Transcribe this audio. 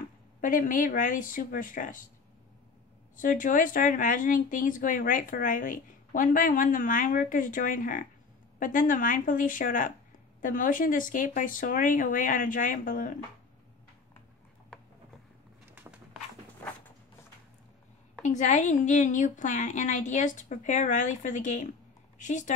But it made Riley super stressed. So Joy started imagining things going right for Riley. One by one, the mine workers joined her. But then the mine police showed up. The Motions escaped by soaring away on a giant balloon. Anxiety needed a new plan and ideas to prepare Riley for the game. She started.